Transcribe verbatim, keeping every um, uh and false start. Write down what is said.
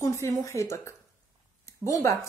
في محيطك. Bon bah.